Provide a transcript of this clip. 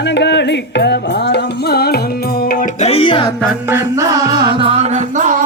அலங்களிக்க வாரம்மா நன்னோட்டை. ஐயா தன்னன்னா நானன்னா.